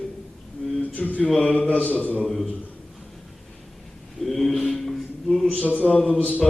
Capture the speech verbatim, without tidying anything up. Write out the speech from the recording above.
E, Türk firmalarından satın alıyorduk. E, bu satın aldığımız para